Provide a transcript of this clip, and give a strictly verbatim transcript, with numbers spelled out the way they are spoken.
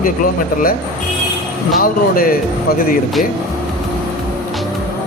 கிலோமீட்டரில் நால் ரோடு பகுதி இருக்குது.